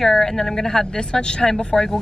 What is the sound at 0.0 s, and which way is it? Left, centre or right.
Speech, centre.